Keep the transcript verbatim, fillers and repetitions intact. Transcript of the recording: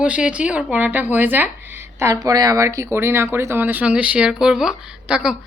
বসিয়েছি, ওর পড়াটা হয়ে যায়, তারপরে আবার কি করি না করি তোমাদের সঙ্গে শেয়ার করব। তাকাও।